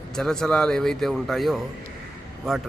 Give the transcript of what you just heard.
జలచరాలు ఏవైతే ఉంటాయో వాటి.